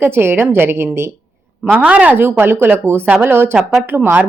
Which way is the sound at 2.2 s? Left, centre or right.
Right.